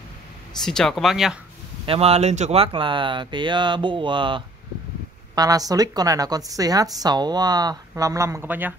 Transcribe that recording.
Xin chào các bác nhé. Em lên cho các bác là cái bộ Panasonic, con này là con CH655 các bác nhé.